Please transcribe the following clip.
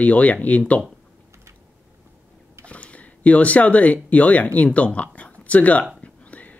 有氧运动，有效的有氧运动哈，这个。